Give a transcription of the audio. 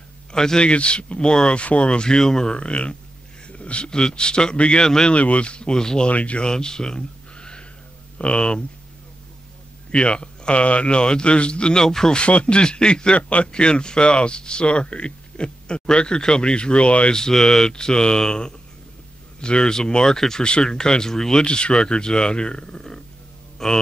I think it's more a form of humor, and that began mainly with Lonnie Johnson. No, there's no profundity there like in Faust, sorry. Record companies realize that there's a market for certain kinds of religious records out here.